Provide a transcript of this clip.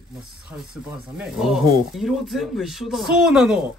スーパーハルさんね。おお。色全部一緒だ。そうなの。